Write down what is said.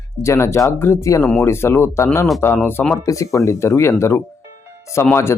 ಜನಜಾಗೃತಿಯನ್ನು ಮೂಡಿಸಲು ತನ್ನನ್ನು ತಾನು ಸಮರ್ಪಿಸಿಕೊಂಡಿದ್ದರು ಎಂದರು. ಸಮಾಜದ.